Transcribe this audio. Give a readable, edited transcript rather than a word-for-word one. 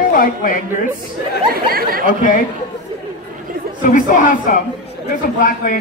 Like lanyards, okay? So we still have some. We have some black lanyards.